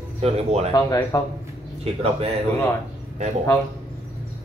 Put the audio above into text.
Thế còn cái bùa này? Không, cái không. Chỉ có độc cái này thôi. Đúng rồi. Cái này bỏ. Không.